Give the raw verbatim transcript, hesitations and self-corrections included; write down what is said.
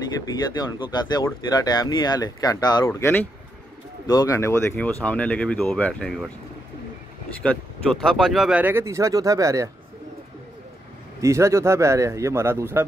के पी जाते हैं, उनको कहते हैं उठ, तेरा टाइम नहीं है, ले घंटा और उठ के नहीं दो घंटे। वो देखें, वो सामने लेके भी दो बैठ रहे हैं व्यूअर्स। इसका चौथा पांचवा पैर है कि तीसरा चौथा पैर है? तीसरा चौथा पैर है। ये हमारा दूसरा।